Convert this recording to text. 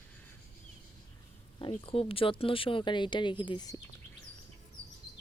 আমি খুব যত্ন সহকারে এটা রেখে দিছি।